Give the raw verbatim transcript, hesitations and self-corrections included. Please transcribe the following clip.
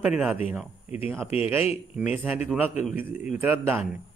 පැණි රහ තියෙනවා. ඉතින් අපි ඒකයි මේස හැඳි තුනක් විතරක් දාන්නේ.